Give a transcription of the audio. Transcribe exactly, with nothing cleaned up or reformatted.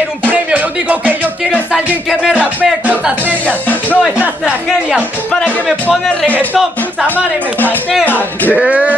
Un premio, lo único que yo quiero es alguien que me rapee cosas serias, no estas tragedias, para que me pone reggaetón, puta madre, me paltean. Yeah.